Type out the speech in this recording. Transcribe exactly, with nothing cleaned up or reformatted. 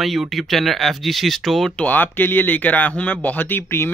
YouTube channel F G C store. तो आपके लिए लेकर आया हूं मैं बहुत ही प्रीमियम।